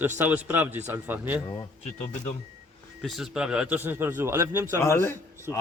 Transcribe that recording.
Też całe sprawdzić einfach, nie? No. Czy to będą pierwsze sprawdzić, ale to się nie sprawdziło. Ale w Niemcach Ale super.